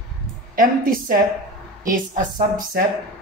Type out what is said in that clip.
Empty set is a subset.